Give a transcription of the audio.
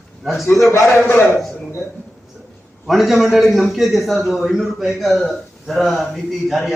ಇದು ಭಾರಿ ಅನುಕೂಲ ಆಗುತ್ತೆ ಸರ್ ನಮಗೆ. ವಾಣಿಜ್ಯ ಮಂಡಳಿಗೆ ನಂಬಿಕೆ ಇದೆಯಾ ಸರ್, ಅದು 200 ರೂಪಾಯಿ ಏಕ ದರ ನೀತಿ ಜಾರಿ?